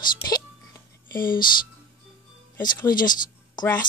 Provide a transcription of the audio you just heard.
Pit is basically just grass.